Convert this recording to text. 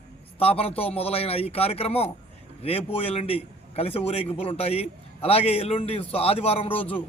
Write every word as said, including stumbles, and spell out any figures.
స్థాపనతో మొదలైన ఈ కార్యక్రమం రేపు ఎల్లుండి కలిసి ఊరేగింపులు ఉంటాయి. అలాగే ఎల్లుండి ఆదివారం రోజు.